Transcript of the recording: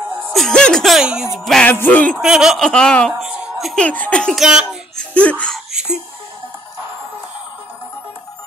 I gotta use the bathroom. I can't.